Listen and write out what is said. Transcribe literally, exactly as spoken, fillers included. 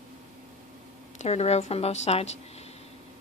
Third row from both sides.